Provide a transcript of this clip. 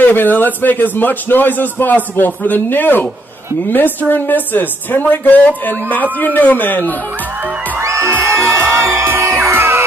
And let's make as much noise as possible for the new Mr. and Mrs. Temre Gold and Matthew Newman.